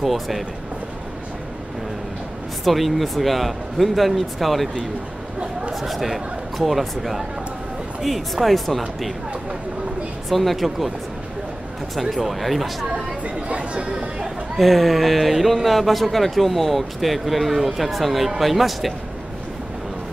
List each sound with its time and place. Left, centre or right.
0.0 s speech: centre
2.6 s speech: centre
5.8 s speech: centre
10.3 s speech: centre
11.9 s speech: centre
13.2 s chatter: right
13.8 s chatter: centre
14.6 s speech: centre